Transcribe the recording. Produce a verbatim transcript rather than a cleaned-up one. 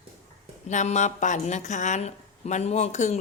นำมาปั่นนะคะ มันม่วงครึ่ง